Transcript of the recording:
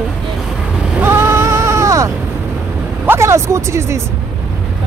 Ah, what kind of school teaches this?